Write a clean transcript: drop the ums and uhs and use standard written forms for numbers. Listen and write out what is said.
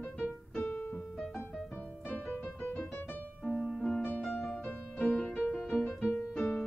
(no speech)